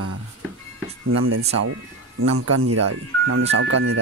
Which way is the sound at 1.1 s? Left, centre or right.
Right.